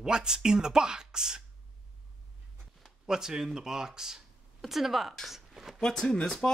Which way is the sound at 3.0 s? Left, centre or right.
Centre.